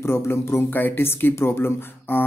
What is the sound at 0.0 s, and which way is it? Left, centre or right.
Speech, left.